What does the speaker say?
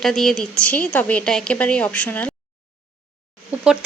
দিয়ে দিচ্ছি, তবে এটা একেবারেই অপশনাল। উপর।